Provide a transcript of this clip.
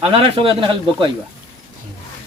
আপনারা সব একদিন খালি বকো আইবা।